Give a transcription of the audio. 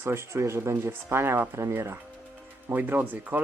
Coś czuję, że będzie wspaniała premiera. Moi drodzy,